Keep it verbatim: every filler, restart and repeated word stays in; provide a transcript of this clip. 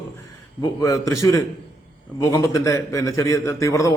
ഭൂ- തൃശ്ശൂര് ഭൂകമ്പത്തിന്റെ പിന്നെ ചെറിയ തീവ്രത.